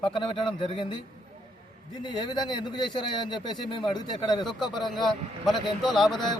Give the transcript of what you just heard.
పక్కన పెట్టడం జరిగింది. దీన్ని ఏ విధంగా ఎందుకు చేశారు అని చెప్పేసి మేము అడిగితే ఇక్కడ పరంగా మనకు ఎంతో లాభదాయక.